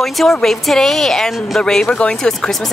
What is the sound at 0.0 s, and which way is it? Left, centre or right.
Speech, centre.